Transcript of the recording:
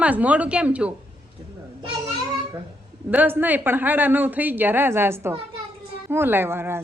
મોડું કેમ છું? 10 નહીં પણ 9:30 થઈ ગયા રાજ. આજ તો હું લાવ્યા રાજ?